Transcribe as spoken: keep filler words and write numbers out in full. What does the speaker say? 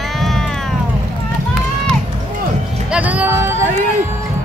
Go, go, go, go, go.